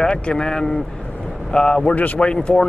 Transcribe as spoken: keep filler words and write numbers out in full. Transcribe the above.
And then uh, we're just waiting for.